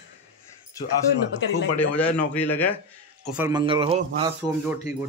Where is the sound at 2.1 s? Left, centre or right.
Centre.